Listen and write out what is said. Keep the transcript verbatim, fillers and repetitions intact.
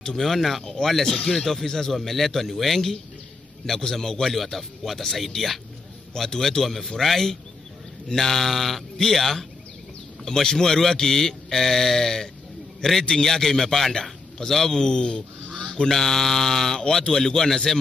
Tumeona wale security officers wameletwa ni wengi, na kusema ukweli wata, watasaidia watu wetu, wamefurahi. Na pia Mheshimiwa Ruaki eh, rating yake imepanda kwa sababu kuna watu walikuwa wanasema.